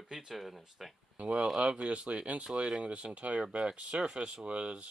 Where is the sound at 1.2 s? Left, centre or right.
Right.